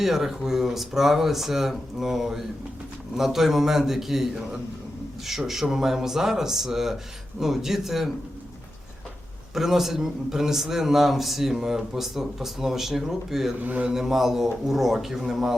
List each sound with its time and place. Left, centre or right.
0.0 s a man's voice: centre
9.6 s a man's voice: centre
13.6 s a man's voice: right
13.9 s a man's voice: centre